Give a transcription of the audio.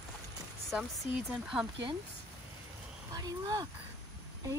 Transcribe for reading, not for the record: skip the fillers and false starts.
Some seeds and pumpkins. Buddy, look, a